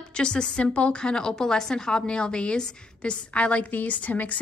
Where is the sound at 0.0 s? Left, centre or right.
Centre.